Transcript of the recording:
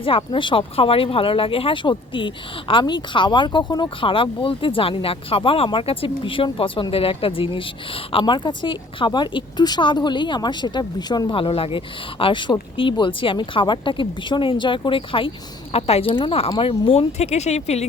যে আপনার সব খাবারই ভালো লাগে। হ্যাঁ সত্যি, আমি খাবার কখনো খারাপ বলতে জানি না। খাবার আমার কাছে ভীষণ পছন্দের একটা জিনিস। আমার কাছে খাবার একটু স্বাদ হলেই আমার সেটা ভীষণ ভালো লাগে। আর সত্যিই বলছি, আমি খাবারটাকে ভীষণ এনজয় করে খাই। আর তাই জন্য না আমার মন থেকে সেই ফিলিং।